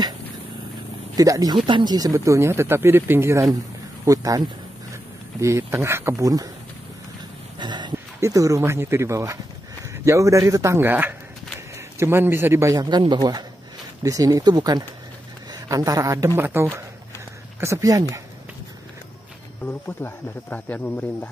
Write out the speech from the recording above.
Tidak di hutan sih sebetulnya, tetapi di pinggiran hutan, di tengah kebun. Itu rumahnya itu di bawah. Jauh dari tetangga. Cuman bisa dibayangkan bahwa di sini itu bukan antara adem atau kesepian ya. Luput lah dari perhatian pemerintah.